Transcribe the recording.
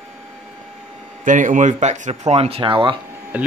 Then it will move back to the prime tower. A